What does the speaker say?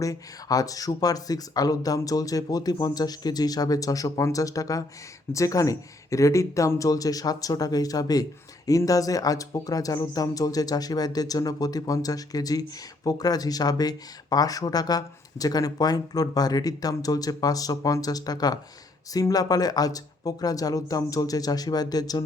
আজ super six আলুর দাম চলছে প্রতি 50 কেজি হিসাবে 650 টাকা, যেখানে রেডির দাম চলছে 700 টাকা হিসাবে। ইন্দাজে আজ পোখরাজ আলুর দাম চলছে চাষি ভাইদের জন্য প্রতি 50 কেজি পোখরাজ হিসাবে 500 টাকা, যেখানে পয়েন্ট লোড বা রেডির দাম চলছে 550 টাকা। সিমলাপালে আজ পোখরাজ আলুর দাম চলছে চাষি ভাইদের জন্য।